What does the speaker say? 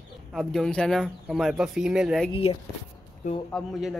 अब जो है ना हमारे पास फीमेल रह गई है, तो अब मुझे।